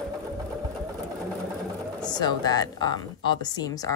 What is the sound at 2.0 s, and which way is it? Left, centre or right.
A woman's voice, centre.